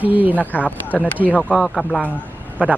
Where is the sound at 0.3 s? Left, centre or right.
Centre.